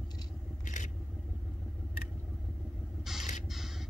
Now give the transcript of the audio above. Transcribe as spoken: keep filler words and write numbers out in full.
(no speech)